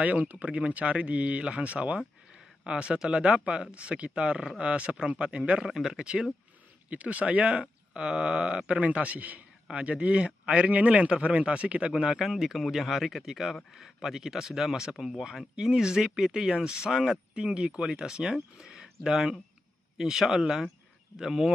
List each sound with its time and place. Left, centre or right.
0.0 s a man's voice: right
11.9 s speech: centre
15.5 s speech: centre